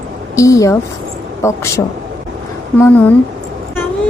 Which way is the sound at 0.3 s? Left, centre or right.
Centre.